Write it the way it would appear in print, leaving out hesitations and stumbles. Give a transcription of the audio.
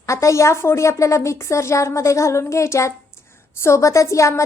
आता या फोडी आपल्याला मिक्सर जारमध्ये घालून घ्यायच्यात. सोबतच यामध्ये.